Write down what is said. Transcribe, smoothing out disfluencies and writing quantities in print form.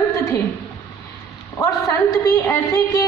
थे और संत भी ऐसे कि।